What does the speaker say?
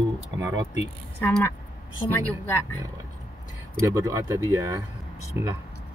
Sama roti. Sama. Uma juga. Ya, udah berdoa tadi ya. Bismillah.